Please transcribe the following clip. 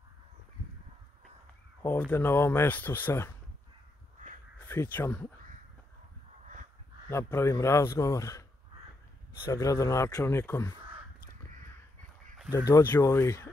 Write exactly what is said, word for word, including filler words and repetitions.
Ovde na ovom mestu sa Fićom napravim razgovor sa gradonačelnikom da dođu ovi.